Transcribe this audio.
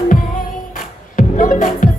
ไหน โลกนั้นสด